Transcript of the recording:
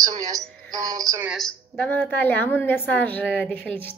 Mulțumesc, vă mulțumesc. Doamna Natalia, am un mesaj de felicitare.